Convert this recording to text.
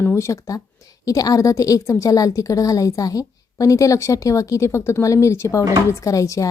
बनवू शकता. इथे अर्धा ते 1 चमचा लाल तिखट घालायचा आहे, पण इथे लक्षात ठेवा की इथे फक्त तुम्हाला मिरची पावडर यूज करायची आहे.